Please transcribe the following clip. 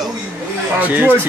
Cheers.